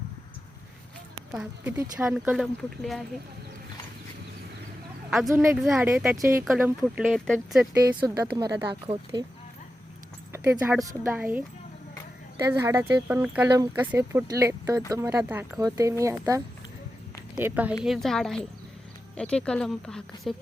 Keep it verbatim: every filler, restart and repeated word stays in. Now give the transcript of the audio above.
पहा किती छान कलम फुटले आहे. अजून एक झाड आहे, त्याचेही कलम फुटले, तर ते सुद्धा तुम्हाला दाखवते. ते झाडसुद्धा आहे, त्या झाडाचे पण कलम कसे फुटले तर तुम्हाला दाखवते मी आता. हे पहा, हे झाड आहे, याचे कलम पहा कसे.